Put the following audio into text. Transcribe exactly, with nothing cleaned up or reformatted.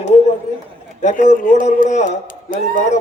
ಹೋಗ್ಬೇಡ್ರಿ. ಯಾಕಂದ್ರೆ ನೋಡೋರು ಕೂಡ ನನಗೆ ಬೇಡ.